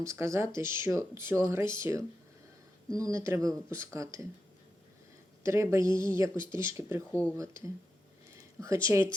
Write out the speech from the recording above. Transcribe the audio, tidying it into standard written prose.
Сказати, що цю агресію, ну, не треба випускати. Треба її якось трішки приховувати. Хоча і